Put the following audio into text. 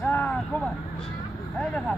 Ja, kom maar. En dan gaan.